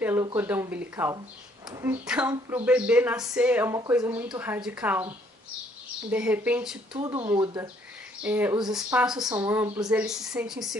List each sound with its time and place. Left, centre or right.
0.0 s a woman's voice: centre
6.9 s a woman's voice: centre